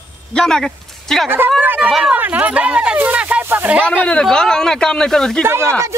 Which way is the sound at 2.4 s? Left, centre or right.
Right.